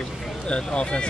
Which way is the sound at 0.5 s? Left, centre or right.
Left.